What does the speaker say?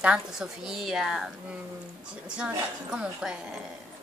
Santa Sofia, ci sono comunque.